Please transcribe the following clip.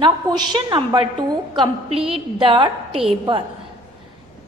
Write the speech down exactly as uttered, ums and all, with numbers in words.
Now question number two, complete the table.